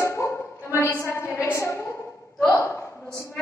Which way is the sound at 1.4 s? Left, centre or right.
Left.